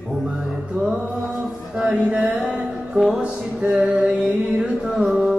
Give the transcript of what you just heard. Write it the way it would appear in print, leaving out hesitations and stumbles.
お前と二人でこうしていると。